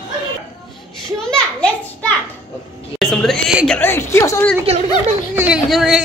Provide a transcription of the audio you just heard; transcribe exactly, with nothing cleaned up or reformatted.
Shona, let's start. ए, के?